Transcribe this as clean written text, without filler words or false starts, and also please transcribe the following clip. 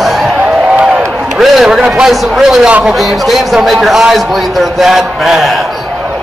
Really, we're going to play some really awful games. Games that'll make your eyes bleed. They're that bad.